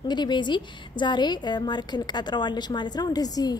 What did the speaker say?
እንግዲህ ቤዚ ዛሬ ማርክን ቀጥረዋለች ማለት ነው። እንደዚህ።